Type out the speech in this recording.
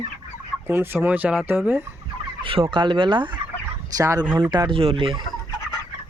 কোন সময় চালাতে হবে? সকালবেলা 4 ঘন্টার জলে।